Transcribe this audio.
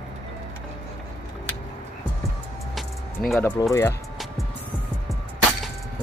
Ini nggak ada peluru ya.